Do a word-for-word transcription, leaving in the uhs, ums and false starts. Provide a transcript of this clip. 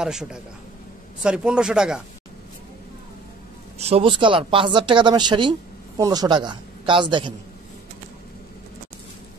বারোশো টাকা, সরি পনেরোশো টাকা। সবুজ কালার, পাঁচ হাজার টাকা দামের শাড়ি, পনেরোশো টাকা। কাজ দেখেন।